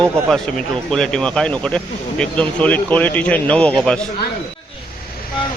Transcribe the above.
કપાસ છે મિત્રો, ક્વોલિટીમાં કાંઈ ન ઘટે, એકદમ સોલિડ ક્વોલિટી છે, નવો કપાસ.